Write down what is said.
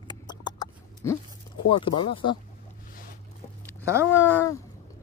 응? 코가 이렇게 말랐어? 사랑아.